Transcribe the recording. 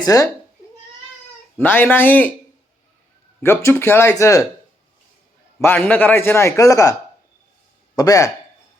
नाही नाही, गपचूप खेळायचं, भांडणं करायचे नाही, कळलं का बब्या?